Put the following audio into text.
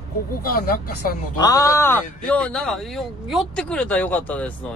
ここから中さんの動画がああ、なんか、寄ってくれたらよかったですの。